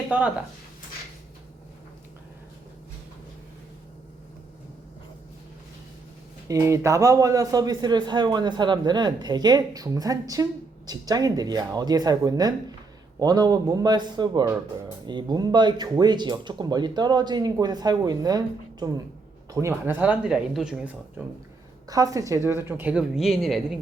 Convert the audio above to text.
떠나다. 이 다바왈라 서비스를 사용하는 사람들은 대개 중산층 직장인들이야. 어디에 살고 있는? One of Mumbai suburb. 이 뭄바이 교외 지역, 조금 멀리 떨어진 곳에 살고 있는 좀 돈이 많은 사람들이야. 인도 중에서 좀 카스트 제도에서 좀 계급 위에 있는 애들인.